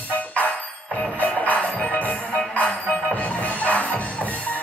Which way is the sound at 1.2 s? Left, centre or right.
Left.